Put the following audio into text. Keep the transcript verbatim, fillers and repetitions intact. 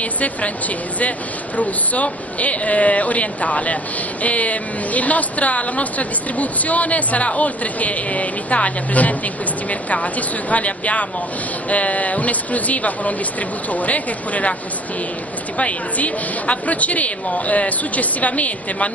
Francese, russo e eh, orientale. E, il nostra, la nostra distribuzione sarà, oltre che eh, in Italia, presente in questi mercati sui quali abbiamo eh, un'esclusiva con un distributore che curerà questi, questi paesi. Approcceremo eh, successivamente, ma